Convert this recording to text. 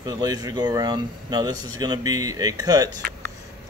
For the laser to go around. Now this is going to be a cut.